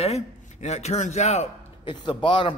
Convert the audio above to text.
Okay? Now it turns out it's the bottom.